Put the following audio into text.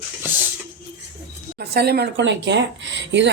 ಮಸಾಲೆ ಮಾಡ್ಕೊಳಕ್ಕೆ ಇದು.